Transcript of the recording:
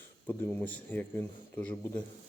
Подивимось, як він теж буде.